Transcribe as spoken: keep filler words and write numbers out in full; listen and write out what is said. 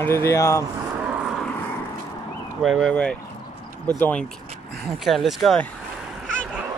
Under the arm. Wait, wait, wait. Badoink. Okay, let's go.